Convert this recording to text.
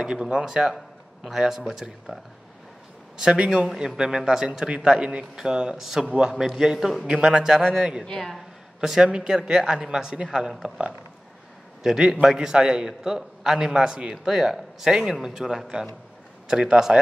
Lagi bengong, saya menghayal sebuah cerita. Saya bingung implementasiin cerita ini ke sebuah media itu gimana caranya gitu. Terus saya mikir kayak animasi ini hal yang tepat. Jadi bagi saya itu animasi itu ya saya ingin mencurahkan cerita saya.